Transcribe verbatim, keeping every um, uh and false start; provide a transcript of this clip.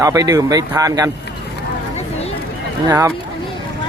เอาไปดื่มไปทานกัน นะครับ